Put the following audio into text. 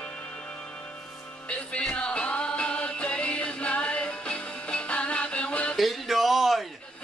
It's been a hard day's night, and I've been working. 89.